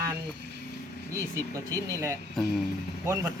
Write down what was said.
ณ 20 กว่าชิ้นนี่แหละ คนผัด